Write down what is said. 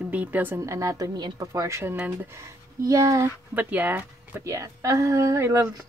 Details and anatomy and proportion and yeah, but yeah. I love